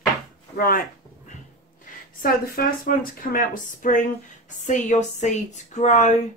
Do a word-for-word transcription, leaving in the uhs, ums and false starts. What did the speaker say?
Right. So the first one to come out was Spring, See Your Seeds Grow.